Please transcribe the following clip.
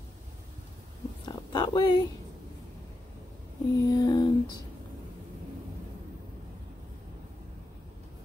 Out that way. And